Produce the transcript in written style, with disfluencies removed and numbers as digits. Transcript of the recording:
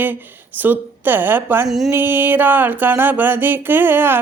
சுத்த பன்னீரால் கணபதிக்கு.